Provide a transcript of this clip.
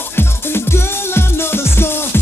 And girl, I know the score.